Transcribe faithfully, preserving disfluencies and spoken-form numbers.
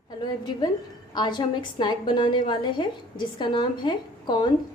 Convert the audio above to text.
Hello everyone, आज हम एक स्नैक बनाने वाले हैं जिसका नाम है कॉर्न।